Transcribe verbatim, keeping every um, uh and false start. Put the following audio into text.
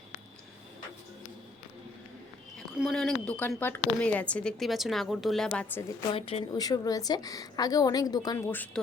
এখন মনে হয় অনেক দোকানপাট কমে গেছে। দেখতেই পাচ্ছ নাগরদোলা, বাচ্চাদের টয় ট্রেন ওইসব রয়েছে। আগে অনেক দোকান বসতো।